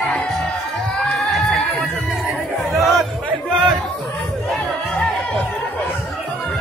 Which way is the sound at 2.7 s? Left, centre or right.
Centre.